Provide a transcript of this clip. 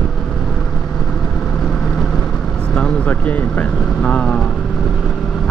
Estamos aqui na